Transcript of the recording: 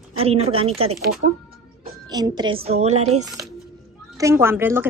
Harina orgánica de coco en $3. Tengo hambre, es lo que